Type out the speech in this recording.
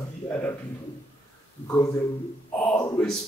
Be other people because they will always.